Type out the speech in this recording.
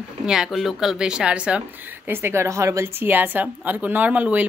यहाँको लोकल बेसार छ, त्यस्तै गरेर हर्बल चिया छ, अर्को नर्मल ओइल।